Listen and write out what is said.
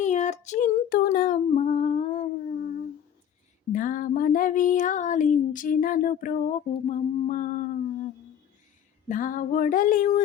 అర్చింతునమ్మా, నా మనవి ఆలించి నను బ్రోవుమమ్మా. నా ఒడలి.